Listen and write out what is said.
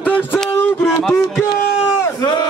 Terceiro grupo que?